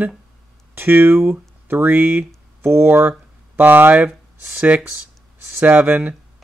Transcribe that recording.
2, 3, 4, 5, 6, 7,